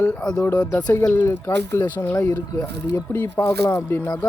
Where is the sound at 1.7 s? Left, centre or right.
Left.